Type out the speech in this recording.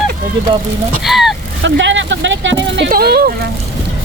Medyo baboy na. Pagdaan, pagbalik namin mamaya. Ito oh.